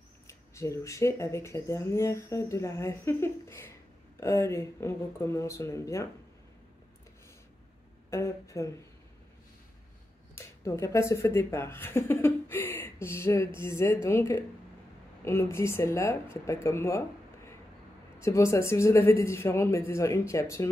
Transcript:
J'ai louché avec la dernière de l'arrêt. Allez, on recommence, on aime bien. Hop. Donc après ce faux départ, je disais donc, on oublie celle-là, faites pas comme moi. C'est pour ça, si vous en avez des différentes, mettez-en une qui est absolument